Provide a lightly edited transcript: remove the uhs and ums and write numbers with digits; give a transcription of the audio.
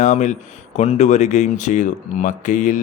കൊണ്ടുവരികയും ചെയ്തു. മക്കയിൽ.